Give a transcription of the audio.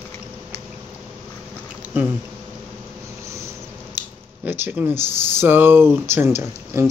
That chicken is so tender and